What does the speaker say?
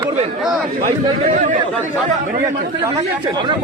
করবেন।